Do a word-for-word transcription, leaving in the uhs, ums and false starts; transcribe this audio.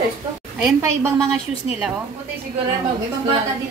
Ayan pa ibang mga shoes nila, oh. Puti siguro Ibang bata din.